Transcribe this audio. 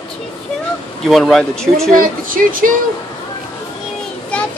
Choo-choo? You want to ride the choo-choo? You want to ride the choo-choo?